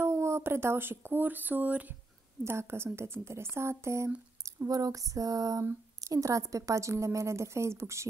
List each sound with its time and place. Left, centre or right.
0.0 s speech: right
2.4 s a woman's voice: right
4.6 s female singing: right
6.0 s a woman's voice: right